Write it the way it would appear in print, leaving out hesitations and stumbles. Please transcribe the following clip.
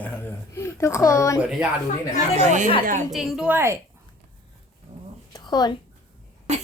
ทุกคน เปิดให้ย่าดูนี่หน่อย ไม่ได้โดนอัดจริง ๆ ด้วย ทุกคน